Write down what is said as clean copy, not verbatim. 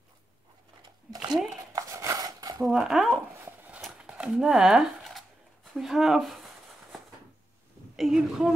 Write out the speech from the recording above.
Okay, pull that out, and there we have a unicorn.